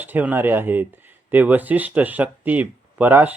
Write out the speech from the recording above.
ठेवणारे आहेत. ते वशिष्ठ, शक्ती, पराशर.